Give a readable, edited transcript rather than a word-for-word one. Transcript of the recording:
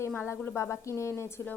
এই মালাগুলো বাবা কিনে এনেছিল।